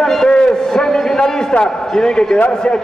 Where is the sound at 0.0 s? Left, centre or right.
Centre.